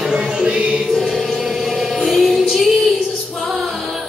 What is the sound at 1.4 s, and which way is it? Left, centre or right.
Music, centre.